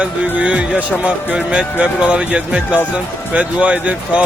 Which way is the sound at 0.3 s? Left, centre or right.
Centre.